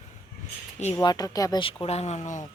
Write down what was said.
ಈ water cabbage ಕೂಡ ನಾನು.